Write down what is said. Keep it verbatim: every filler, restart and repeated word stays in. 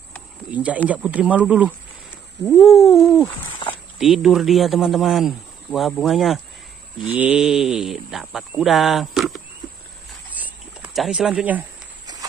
Injak-injak putri malu dulu. Wuh, tidur dia teman-teman. Wah, bunganya. Ye, dapat kuda. Kita cari selanjutnya.